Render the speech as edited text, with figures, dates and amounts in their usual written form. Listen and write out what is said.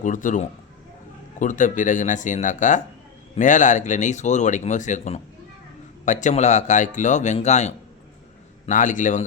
கொடுத்துருவோம். கொடுத்த பிறகு என்ன செய்யணுனாக்கா, மேலே 1/2 கிலோ நெய் சோறு உடைக்கும் போது சேர்க்கணும். பச்சை மிளகா 1/4 கிலோ, வெங்காயம் 4 கிலோ வெங்காயம்.